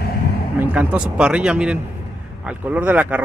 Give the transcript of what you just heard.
Me encantó su parrilla, miren, al color de la carrocería.